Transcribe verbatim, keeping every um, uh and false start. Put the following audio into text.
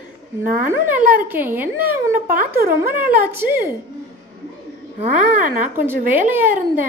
நானும் நல்லா இருக்கேன். என்ன உன்னை பார்த்து ரொம்ப நாள் ஆச்சு. ஆ, நான் கொஞ்சம் வேலையா இருந்தேன்.